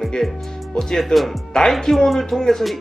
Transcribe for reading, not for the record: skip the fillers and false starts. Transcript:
게 어찌됐든 나인티원을 통해서.